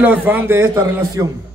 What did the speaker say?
Los fans de esta relación.